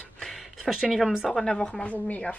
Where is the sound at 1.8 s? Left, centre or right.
Left.